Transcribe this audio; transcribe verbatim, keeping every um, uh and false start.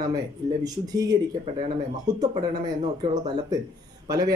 ഇല്ല വിശുദ്ധീകരിക്കപ്പെടണമേ, മഹത്വപ്പെടണമേ എന്നൊക്കെയുള്ള തലത്തിൽ പല.